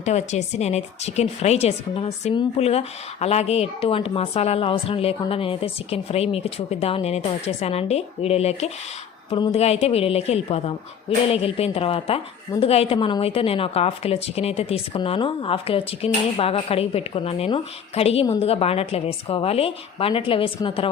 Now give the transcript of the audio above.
వచ్చేసి నేనైతే chicken fry చేసుకుంటాను సింపుల్గా. అలాగే ఎటువంటి మసాలాలు అవసరం లేకుండా నేనైతే చికెన్ ఫ్రై మీకు చూపిద్దామని నేనైతే వచ్చేసానండి వీడియోలోకి. ఇప్పుడు ముందుగా అయితే వీడియోలోకి వెళ్ళిపోదాం. వీడియోలోకి వెళ్ళిపోయిన తర్వాత ముందుగా అయితే మనమైతే నేను ఒక half kilo chicken అయితే తీసుకున్నాను. హాఫ్ కిలో చికెన్ని బాగా కడిగి పెట్టుకున్నాను నేను. కడిగి ముందుగా బాండట్లో వేసుకోవాలి. బాండట్లో వేసుకున్న తర్వాత.